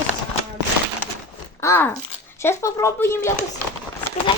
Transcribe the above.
А, сейчас попробуем якось сказати.